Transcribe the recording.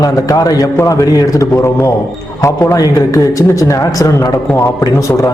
அந்த காரை எப்போல்லாம் வெளியே எடுத்துட்டு போறோமோ அப்போலாம் எங்களுக்கு சின்ன சின்ன ஆக்சிடென்ட் நடக்கும் அப்படின்னு சொல்றாங்க.